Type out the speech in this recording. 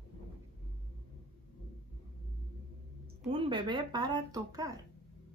Un bebé para tocar.